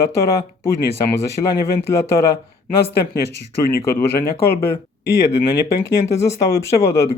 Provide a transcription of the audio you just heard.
Wentylatora, później samo zasilanie wentylatora, następnie jeszcze czujnik odłożenia kolby i jedyne niepęknięte zostały przewody od